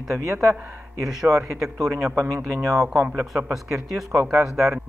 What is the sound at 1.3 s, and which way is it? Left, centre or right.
Speech, right.